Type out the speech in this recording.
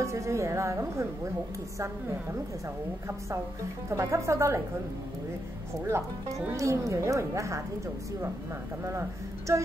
少少嘢啦，咁佢唔會好結身嘅，咁其實好吸收，同埋吸收得嚟佢唔會好立好黏嘅，因為而家夏天做 serum 啊嘛，咁樣啦。最